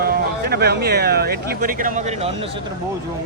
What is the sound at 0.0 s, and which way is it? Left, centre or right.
Speech, right.